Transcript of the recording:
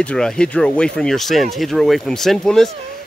Hijrah, hijrah away from your sins, hijrah away from sinfulness.